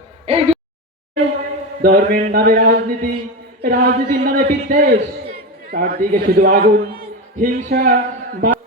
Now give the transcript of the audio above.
এই ধর্মের নামে রাজনীতি, রাজনীতির নামে বিদ্বেষ, চারদিকে শুধু আগুন, হিংসা।